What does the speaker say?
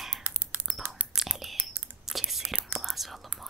Bom, ele diz ser um gloss volumoso.